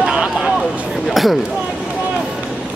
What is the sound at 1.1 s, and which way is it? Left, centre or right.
Speech, centre.